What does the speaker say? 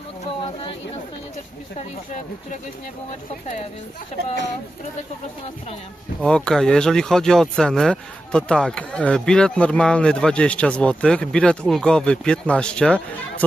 Odwołane i na stronie też pisali, że któregoś dnia był mecz hokeja, więc trzeba sprawdzać po prostu na stronie. Okej, jeżeli chodzi o ceny, to tak, bilet normalny 20 zł, bilet ulgowy 15, co